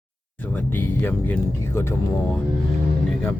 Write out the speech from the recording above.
สวัสดียามเย็นที่กทม นะครับ